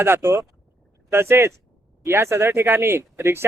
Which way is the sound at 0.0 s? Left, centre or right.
Right.